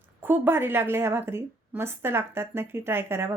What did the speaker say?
खूप भारी लागल्या ह्या भाकरी, मस्त लागतात, नक्की ट्राय करा.